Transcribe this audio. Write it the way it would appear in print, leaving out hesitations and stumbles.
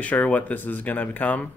Sure what this is going to become.